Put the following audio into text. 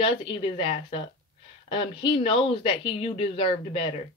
Does eat his ass up. He knows that you deserved better.